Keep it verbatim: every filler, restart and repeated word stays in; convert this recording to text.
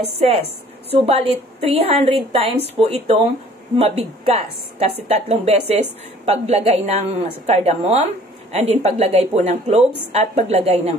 Beses. Subalit, three hundred times po itong mabigkas. Kasi tatlong beses paglagay ng cardamom, and then paglagay po ng cloves, at paglagay ng